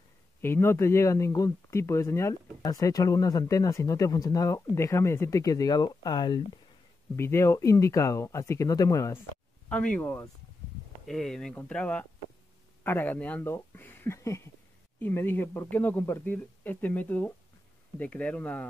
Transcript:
y no te llega ningún tipo de señal? ¿Has hecho algunas antenas y no te ha funcionado? Déjame decirte que has llegado al video indicado, así que no te muevas. Amigos, me encontraba haraganeando y me dije, ¿por qué no compartir este método de crear una